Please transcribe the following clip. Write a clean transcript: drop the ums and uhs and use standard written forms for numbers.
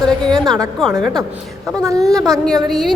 ഇങ്ങനെ നടക്കുവാണ് കേട്ടോ. അപ്പോൾ നല്ല ഭംഗിയുള്ളൊരു ഈവനിങ്.